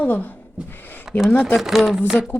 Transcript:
І вона так в закуп.